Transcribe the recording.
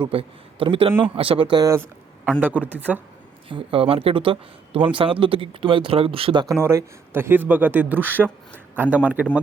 रुपये. तर मित्रांनो, अशा प्रकारे आज अंडाकृतीचं मार्केट होतं. तुम्हाला सांगितलं होतं की तुम्हाला ठराविक दृश्य दाखवणार आहे, तर हेच बघा ते दृश्य कांदा मार्केटमध्ये.